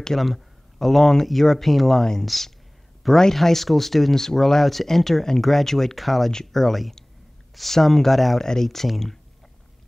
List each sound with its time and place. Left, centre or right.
0.2 s a man's voice: centre
8.4 s speech: centre
8.6 s speech: centre